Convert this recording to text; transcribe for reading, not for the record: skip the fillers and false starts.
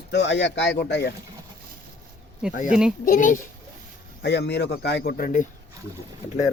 అయ్యా కాయ కొట్టయ్యా. దినేష్. అయ్యా మీరు ఒక కాయ కొట్టండి. అట్లే.